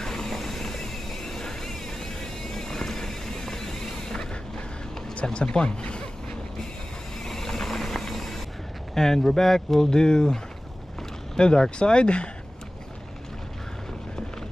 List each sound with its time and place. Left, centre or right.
0.0 s vehicle: centre
7.2 s vehicle: centre
8.9 s speech: centre